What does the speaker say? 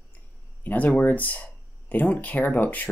In other words, they don't care about